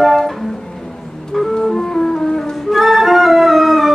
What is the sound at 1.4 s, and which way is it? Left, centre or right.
Organ, centre.